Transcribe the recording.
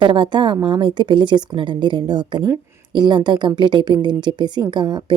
తర్వాత మామ అయితే పెళ్లి చేసుకున్నాడండి రెండో అక్కని. ఇల్లు అంతా కంప్లీట్ అయిపోయింది అని చెప్పేసి ఇంకా.